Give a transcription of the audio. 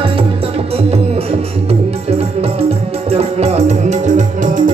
توں چرخڑا چرخڑا، توں چرخڑا۔